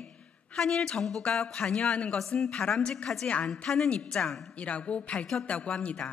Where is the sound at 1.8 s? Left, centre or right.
Left; by 3.3 s centre.